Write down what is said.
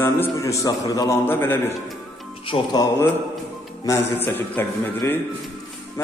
Biz bugün sizə Xırdalanda belə bir iki otaqlı mənzil çəkib təqdim edirik.